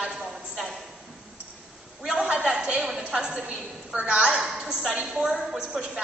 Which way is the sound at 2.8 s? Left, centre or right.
Centre.